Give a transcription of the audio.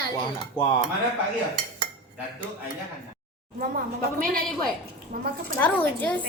Kuah nak kuah. Mana Pak Dia? Datuk, ayah, anak. Mama, mama. Berapa minit dia buat? Mama ke Baru je.